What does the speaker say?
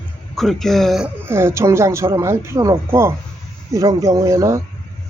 그렇게 정상처럼 할 필요는 없고, 이런 경우에는.